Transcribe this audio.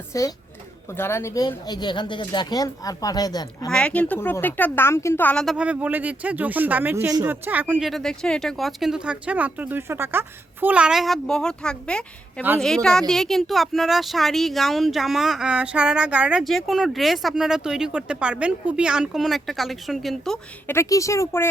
আছে। তো যারা নেবেন এই যে এখান থেকে দেখেন আর পাঠিয়ে দেন। আমি আপনি ভাইয়া কিন্তু খুলবো না। প্রত্যেকটার দাম কিন্তু আলাদাভাবে বলে দিচ্ছে যখন 200, দামের চেঞ্জ 200। হচ্ছে। এখন যেটা দেখছেন এটা গজ কিন্তু থাকছে মাত্র 200 টাকা, ফুল 2.5 হাত বহর থাকবে। এবং এটা কাজগুলো দেখেন। দিয়ে কিন্তু আপনারা শাড়ি, গাউন, জামা, সারারা, গারারা যে কোনো ড্রেস আপনারা তৈরি করতে পারবেন। খুবই আনকমন একটা কালেকশন কিন্তু। এটা কিসের উপরে?